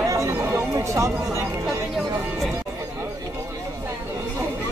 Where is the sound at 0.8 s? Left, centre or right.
Right.